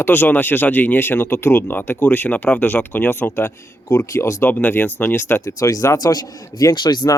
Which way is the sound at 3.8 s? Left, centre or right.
Left.